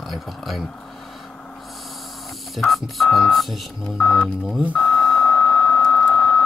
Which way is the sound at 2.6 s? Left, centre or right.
Centre.